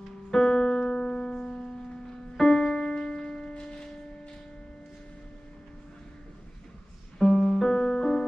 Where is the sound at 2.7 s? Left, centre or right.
Left.